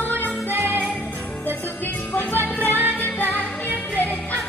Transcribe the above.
Mojom sen, sa tukis poklad vráte tak je.